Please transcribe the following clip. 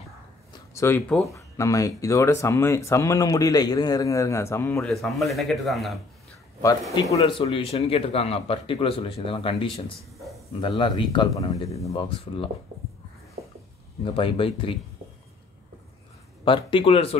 So இப்போது நம்ம இதோட சம்முன்னு முடியல. இருங்க இருங்க இருங்க, சம்மு முடியல. சம்மில் என்ன கேட்டிருக்காங்க? பர்டிகுலர் சொல்யூஷன் கேட்டிருக்காங்க. பர்டிகுலர் சொல்யூஷன், இதெல்லாம் கண்டிஷன்ஸ், இதெல்லாம் ரீகால் பண்ண வேண்டியது. இந்த பாக்ஸ் ஃபுல்லாக இங்கே pi by 3 particular.